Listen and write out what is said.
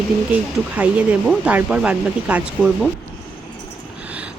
দিনকে একটু খাইয়ে দেবো, তারপর বাদবাকি কাজ করব।